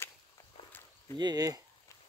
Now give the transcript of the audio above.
ये।